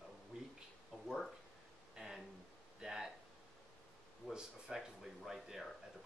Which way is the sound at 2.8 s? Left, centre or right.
Centre.